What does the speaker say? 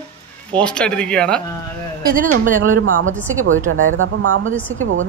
പോസ്റ്റായിട്ടിരിക്കുകയാണ്. ഇതിനു മുമ്പ് ഞങ്ങളൊരു മാമോദിസയ്ക്ക് പോയിട്ടുണ്ടായിരുന്നു. അപ്പോൾ മാമോദിസയ്ക്ക് പോകുന്ന